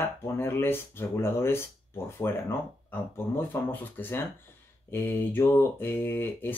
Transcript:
Ponerles reguladores por fuera, ¿no? Por muy famosos que sean. Yo he